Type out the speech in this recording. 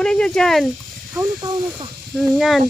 Kunin nyo dyan. Haulo pa, haulo pa. Yan.